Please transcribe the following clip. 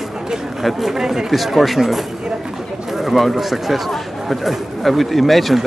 Had a disproportionate amount of success, but I would imagine.